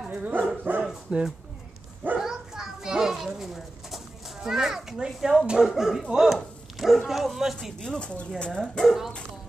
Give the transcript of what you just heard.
It really looks nice. Yeah. Flowers everywhere. So Lake Delton must be Lake Delton must be beautiful again, huh?